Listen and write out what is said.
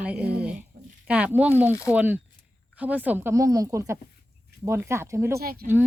อะไรเอ่ยกาบม่วงมงคล เขาผสมกับม่วงมงคลกับบอนกาบใช่ไหมลูก ใช่ค่ะ